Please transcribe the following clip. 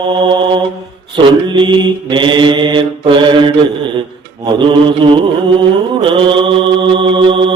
சொல்லி மேற்படு மதுசூரா.